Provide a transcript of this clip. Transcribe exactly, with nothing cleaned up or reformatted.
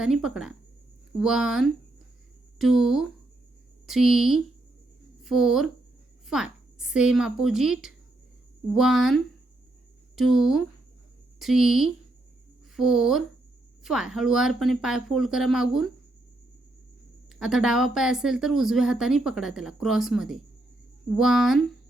आणि पकडा. One, two, three, four, five. Same opposite. One, two, three, four, five. हळुवारपणे पाय फोल्ड करा मागून. आता डावा पाय असेल तर उजव्या हाताने पकडा त्याला क्रॉसमध्ये. वन.